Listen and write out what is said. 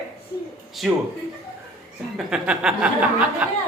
Shiv.